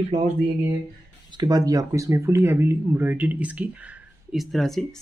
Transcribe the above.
Flowers दिए गए हैं। उसके बाद ये आपको इसमें fully heavily embroidered इसकी इस तरह से।